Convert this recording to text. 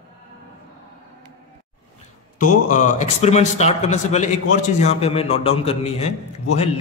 तो experiment start करने से पहले एक और चीज़ यहाँ पे हमें नोट डाउन करनी है, वो है।